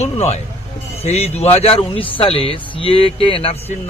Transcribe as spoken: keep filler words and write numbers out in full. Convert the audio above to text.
নয়, সেই দু হাজার উনিশ সালে সিএ কে এনআরসির।